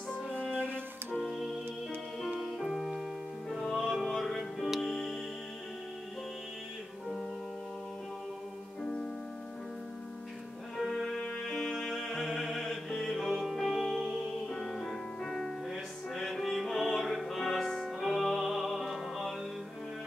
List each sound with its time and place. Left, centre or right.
1.2 s organ: centre
2.4 s music: centre
8.8 s music: centre
10.8 s music: centre
14.5 s music: centre